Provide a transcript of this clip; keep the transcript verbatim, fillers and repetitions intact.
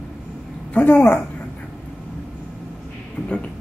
止めてごらんって言われて。だって。